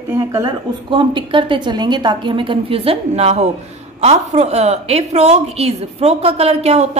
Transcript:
हैं कलर, उसको हम टिक करते चलेंगे ताकि हमें कंफ्यूजन ना हो। A frog is, frog का कलर क्या होता